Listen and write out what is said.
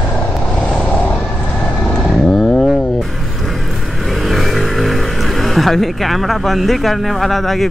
अभी कैमरा बंद ही करने वाला था कि।